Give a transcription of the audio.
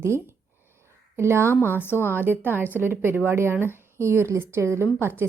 എല്ലാ മാസവും ആദ്യത്തെ ആഴ്ചയിലൊരു പരിപാടിയാണ് ഈ ഒരു ലിസ്റ്റ് എഴുതലും പർച്ചേസ്.